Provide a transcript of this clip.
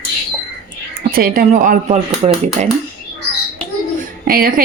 আচ্ছা, এটা আমরা অল্প অল্প করে দিই, তাই না? এই দেখো।